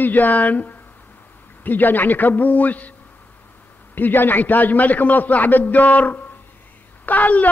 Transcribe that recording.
تيجان، تيجان يعني كابوس، تيجان يعني تاج ملك مرصع بالدر. قال.